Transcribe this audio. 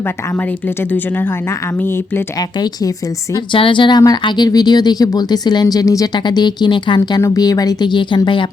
But আমার এই প্লেটে দুইজনের হয় না, আমি এই প্লেট একাই খেয়ে ফেলছি। যারা যারা আমার আগের ভিডিও দেখে বলতেছিলেন যে নিজের টাকা দিয়ে কিনে খান, কেন বিয়ে বাড়িতে গিয়ে খান, ভাই।